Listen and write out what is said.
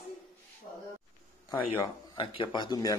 Aí, ó, aqui a parte do meio.